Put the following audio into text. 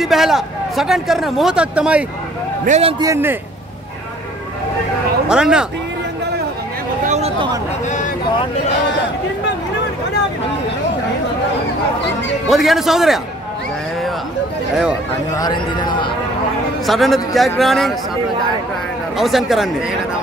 බැහැලා සටන් කරන මොහොතක් තමයි මේ දැන් තියෙන්නේ. බලන්න. මොකද කියන්නේ සහෝදරයා? ජය වේවා. ජය වේවා. අනිවාර්යෙන් දිනනවා. සටන ජයග්‍රහණයෙන් අවසන් කරන්නේ.